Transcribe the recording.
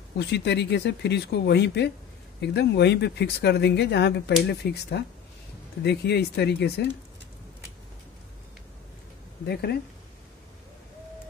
उसी तरीके से फिर इसको वहीं पे एकदम वहीं पे फिक्स कर देंगे जहाँ पे पहले फिक्स था। तो देखिए इस तरीके से देख रहे हैं।